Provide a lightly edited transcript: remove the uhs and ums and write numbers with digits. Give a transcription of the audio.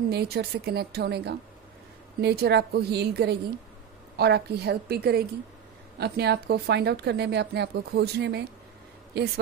Nature से connect होने का। नेचर आपको हील करेगी और आपकी हेल्प भी करेगी अपने आप को फाइंड आउट करने में, अपने आप को खोजने में। इस।